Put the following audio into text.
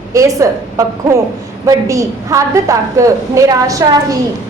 اس پکھوں وڈی حد تک نراشا ہی۔